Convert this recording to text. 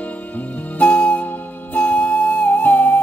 (no speech)